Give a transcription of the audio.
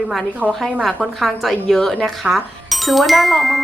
ริมาณที่เขาให้มาค่อนข้างจะเยอะนะคะ ถือว่าน่าลอง